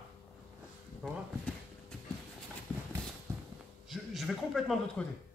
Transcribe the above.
Je vais complètement de l'autre côté.